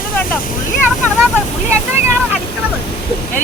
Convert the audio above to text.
വേണ്ട, പുള്ളി അവിടെ കടന്നാ പോരെ. പുള്ളി എങ്ങനെയൊക്കെയാണ് അടിക്കണത്.